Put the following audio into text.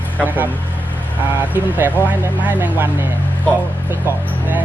ครับผม ที่มันแฝงเพราะให้ไม่ให้แมงวันเนี่ย เกาะ ไปเกาะและ